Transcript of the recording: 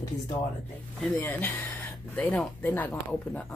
His daughter. And then they're not gonna open the.